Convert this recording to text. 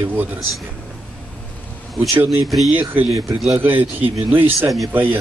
Водоросли. Ученые приехали, предлагают химию, но и сами боятся.